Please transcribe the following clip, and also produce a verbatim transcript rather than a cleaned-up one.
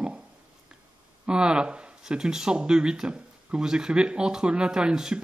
Voilà, c'est une sorte de huit que vous écrivez entre l'interligne supérieure.